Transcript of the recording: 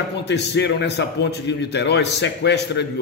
Aconteceram nessa ponte Rio-Niterói, sequestro de